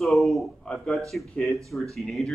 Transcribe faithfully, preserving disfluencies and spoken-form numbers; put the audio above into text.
So I've got two kids who are teenagers.